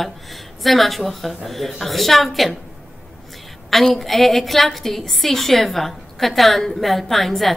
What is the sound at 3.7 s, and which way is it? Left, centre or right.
A woman's voice, centre.